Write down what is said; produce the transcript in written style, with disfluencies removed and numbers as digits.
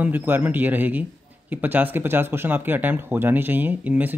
Requirement ये रहेगी कि 50 के 50 क्वेश्चन आपके अटैम्प्ट हो जाने चाहिए। इनमें से।